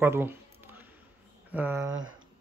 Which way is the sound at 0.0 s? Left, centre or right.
Centre.